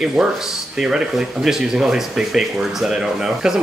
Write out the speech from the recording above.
It works, theoretically. I'm just using all these big fake words that I don't know. Because I'm